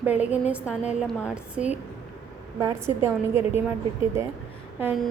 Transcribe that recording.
ಬೆಳಗ್ಗೆನೇ ಸ್ನಾನ ಎಲ್ಲ ಮಾಡಿಸಿದ್ದೆ, ಅವನಿಗೆ ರೆಡಿ ಮಾಡಿಬಿಟ್ಟಿದ್ದೆ. ಆ್ಯಂಡ್.